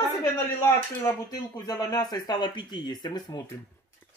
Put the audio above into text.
Себе налила, открыла бутылку, взяла мясо и стала пить и есть. А мы смотрим.